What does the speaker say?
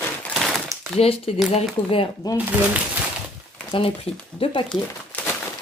J'ai acheté des haricots verts Bonduelle. J'en ai pris deux paquets.